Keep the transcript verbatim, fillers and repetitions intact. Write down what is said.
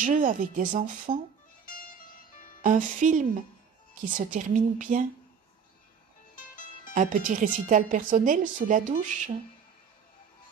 Jeu avec des enfants, un film qui se termine bien, un petit récital personnel sous la douche.